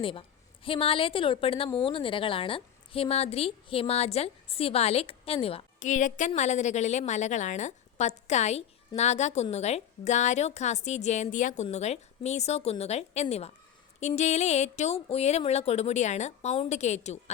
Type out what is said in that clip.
എന്നിവ. ഹിമാലയത്തിൽ ഉൾപ്പെടുന്ന മൂന്ന് നിരകളാണ് ഹിമാദ്രി, ഹിമാചൽ, സിവാലിക് എന്നിവ. കിഴക്കൻ മലനിരകളിലെ മലകളാണ് പത്കായ്, നാഗാ കുന്നുകൾ, ഗാരോ ഖാസി ജയന്തിയ കുന്നുകൾ, മീസോ കുന്നുകൾ എന്നിവ. ഇന്ത്യയിലെ ഏറ്റവും ഉയരമുള്ള കൊടുമുടിയാണ് മൗണ്ട് K2.